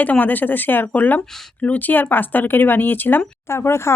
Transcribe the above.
তোমাদের সাথে শেয়ার করলাম। লুচি আর পাঁচ তরকারি বানিয়েছিলাম। তারপরে খাওয়া।